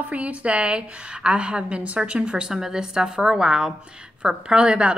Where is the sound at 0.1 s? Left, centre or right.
Right.